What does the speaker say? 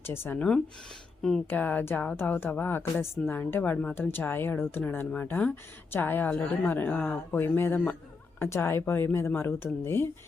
చేశాను. ఇంకా జావ తాగుతావా, ఆకలిస్తుందా అంటే వాడు మాత్రం చాయ్ అడుగుతున్నాడు అనమాట. చాయ్ ఆల్రెడీ పొయ్యి మీద చాయ్ పొయ్యి మీద మరుగుతుంది.